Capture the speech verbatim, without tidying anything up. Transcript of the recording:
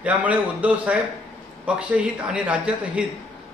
त्यामुळे उद्धव साहेब पक्षहित आणि राज्याचं हित.